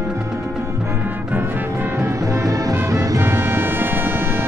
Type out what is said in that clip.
(no speech)